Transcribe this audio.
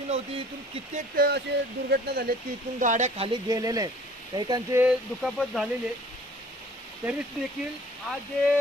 नव्हती. इथून कित्येक असे दुर्घटना झाल्या की इथून गाड्या खाली गेलेल्या आहेत, काही दुखापत झालेली आहे. तरीच देखील आज जे.